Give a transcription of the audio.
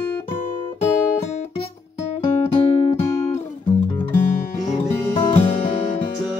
Ibitaro.